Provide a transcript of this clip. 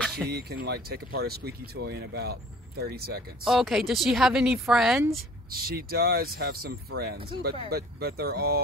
She can like take apart a squeaky toy in about 30 seconds. Okay, does she have any friends? She does have some friends, but they're all.